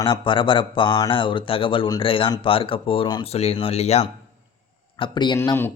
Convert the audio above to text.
பரபரப்பான ஒரு தகவல் ஒன்றை தான் பார்க்க போகிறோம்னு சொல்லியிருந்தோம் இல்லையா? அப்படி என்ன?